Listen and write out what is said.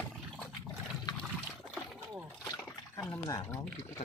โอ้ ขั้นน้ำหนักมันผิดปก